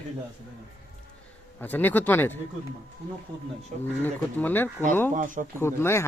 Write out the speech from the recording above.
ঢিলা আছে দেখেন। আচ্ছা, নিখুঁত মানের। নিখুঁত মান, কোনো খুঁত নাই, সব কিছু নিখুঁত মানের, কোনো হাত পা সব কিছু। খুঁত নাই।